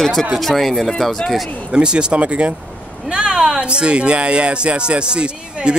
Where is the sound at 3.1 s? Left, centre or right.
Centre.